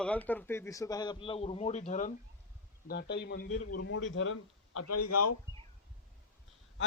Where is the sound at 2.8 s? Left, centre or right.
Left.